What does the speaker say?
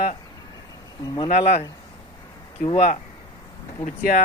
मनाला किंवा पुढच्या.